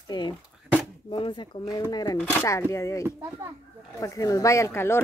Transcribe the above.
Vamos a comer una granizada el día de hoy, para que se nos vaya el calor.